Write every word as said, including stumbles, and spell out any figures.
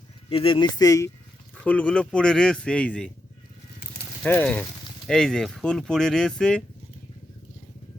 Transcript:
এই যে নিচেই ফুলগুলো পড়ে রয়েছে, এই যে, হ্যাঁ, এই যে ফুল পড়ে রয়েছে।